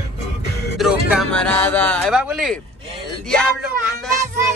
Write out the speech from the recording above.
Otro camarada. Ahí va, Willy. El diablo anda suelto.